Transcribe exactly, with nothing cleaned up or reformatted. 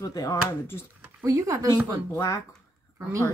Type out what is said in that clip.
What they are. They're just Well, you got those pink with black for me.